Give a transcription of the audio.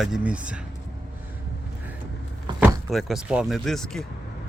Місце. Легкосплавні диски.